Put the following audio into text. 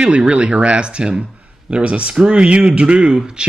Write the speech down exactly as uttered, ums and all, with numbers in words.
Really, really harassed him. There was a screw you, Drew.